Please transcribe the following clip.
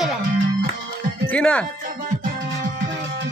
କିନା?